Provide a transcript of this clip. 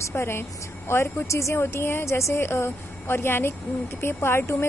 पर रहें। और कुछ चीज़ें होती हैं जैसे ऑर्गेनिक के पार्ट 2 में।